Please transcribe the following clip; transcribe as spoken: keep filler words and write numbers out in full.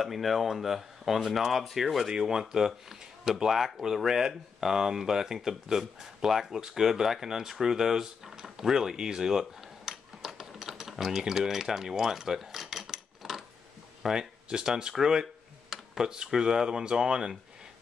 Let me know on the on the knobs here whether you want the the black or the red, um, but I think the, the black looks good. But I can unscrew those really easily. Look, I mean, you can do it anytime you want, but right, just unscrew it, put screw the other ones on, and